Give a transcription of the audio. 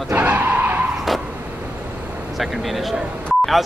Is that going to be an issue? How's